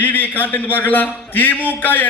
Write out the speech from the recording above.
TV காட்டுங்க பார்க்கலாம். திமுக.